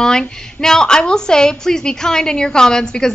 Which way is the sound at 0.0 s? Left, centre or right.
Centre.